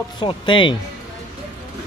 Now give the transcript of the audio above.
Som tem.